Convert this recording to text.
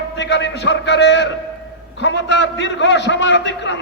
অন্তর্বর্তীকালীন সরকারের ক্ষমতার দীর্ঘ সময় অতিক্রান্ত।